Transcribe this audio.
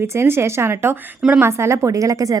വേവിച്ചതിന് ശേഷമാണ് കേട്ടോ നമ്മുടെ മസാല പൊടികളൊക്കെ.